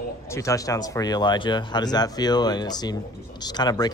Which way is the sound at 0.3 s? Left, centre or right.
Centre.